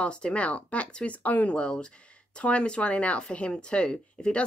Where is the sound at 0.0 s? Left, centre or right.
Left.